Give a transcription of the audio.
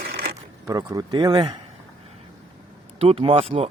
Прокрутили. Тут масло.